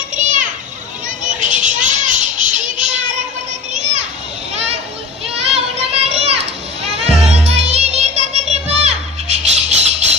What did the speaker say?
ಇನ್ನೊಂದ್ 5 ನಿಮಿಷ ದೀಪನ ಆರಕ್ ಬರ್ತೈತ್ರಿ. ನೀವ ಊಟ ಮಾಡ್ರಿ, ನಾನು ಹೊಲಕ್ ಹೋಗಿ ನೀರ್ ತರ್ತೇನ್ರಿಪ್ಪ.